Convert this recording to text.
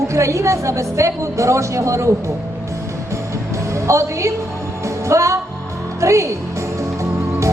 Україна за безпеку дорожнього руху. Один, два, три.